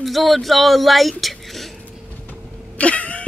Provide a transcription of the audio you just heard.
Absorbs all light.